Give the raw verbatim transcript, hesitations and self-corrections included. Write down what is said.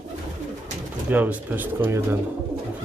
Biały z pestką jeden.